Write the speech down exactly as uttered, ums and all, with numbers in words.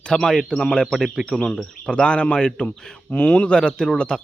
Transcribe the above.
വ്യക്തമായിട്ട് നമ്മളെ പഠിപ്പിക്കുന്നുണ്ട്. പ്രധാനമായിട്ടും മൂന്ന് തരത്തിലുള്ള.